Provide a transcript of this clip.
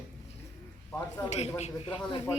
పాఠశాలలో ఇటువంటి విగ్రహాలు ఏర్పాటు.